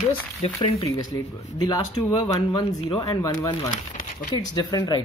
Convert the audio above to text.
It was different previously. The last two were 110 and 111. Okay, it's different right.